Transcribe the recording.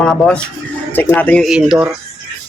Mga boss, check natin yung indoor.